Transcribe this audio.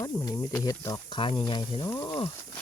มันนี่มีแต่เห็ดดอกขาใหญ่ๆแท้เนาะ